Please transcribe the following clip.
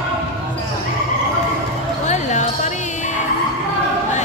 Wala pa rin.